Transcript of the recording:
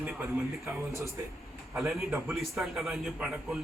10 మందికి కావాల్సి వస్తే అలానే డబ్బులు ఇస్తాం కదా అని చెప్పి అడగకుండా.